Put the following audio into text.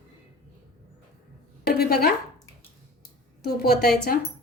तर बी बघा तूप ओतायचं.